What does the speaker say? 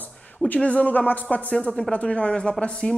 Utilizando o Gamax 400, a temperatura já vai mais lá para cima.